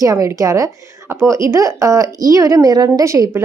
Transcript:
മേടിക്കാറ്. അപ്പോൾ ഇത് ഈ ഒരു മിററിന്റെ ഷേപ്പിൽ.